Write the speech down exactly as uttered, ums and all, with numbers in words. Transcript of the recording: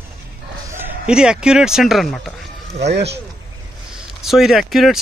ఇది accurate centre అనమాట. Rajesh. So ఇది అక్యురేట్.